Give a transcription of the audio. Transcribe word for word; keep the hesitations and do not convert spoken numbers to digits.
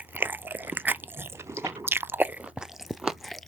(no speech)